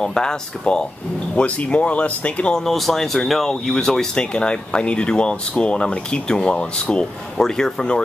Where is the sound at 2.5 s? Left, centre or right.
Centre; by 7.0 s left.